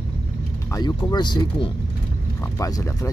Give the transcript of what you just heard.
Aí eu conversei com o rapaz ali atrás.